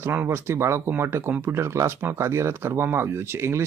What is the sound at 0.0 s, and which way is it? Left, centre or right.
Speech, right.